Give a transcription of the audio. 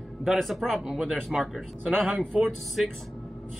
That is a problem when there's markers. So now having 4 to 6